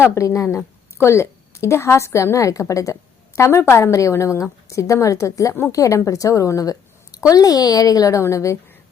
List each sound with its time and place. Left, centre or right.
0.0 s a woman's voice: left